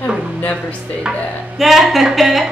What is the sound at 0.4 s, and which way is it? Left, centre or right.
Speech, left.